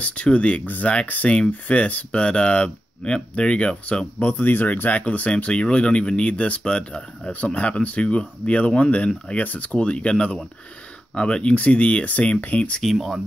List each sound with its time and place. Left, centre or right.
0.0 s speech: left
4.3 s speech: left; by 11.5 s centre
11.5 s speech: left
12.9 s speech: centre